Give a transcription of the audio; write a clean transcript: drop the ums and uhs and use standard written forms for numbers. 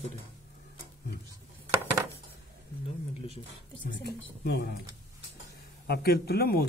Да, медлежимся. Мына карагыла. Алып келип туруп эле могул.